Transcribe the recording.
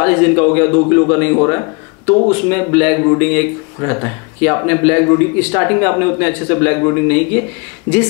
40 दिन का हो गया, 2 किलो का नहीं हो रहा है, तो उसमें ब्लैक ब्रूडिंग एक रहता है कि आपने black brooding starting में आपने उतने अच्छे से ब्लैक ब्रूडिंग नहीं किए, जिस।